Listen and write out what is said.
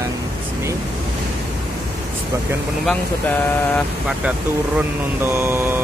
Sini sebagian penumpang sudah pada turun untuk.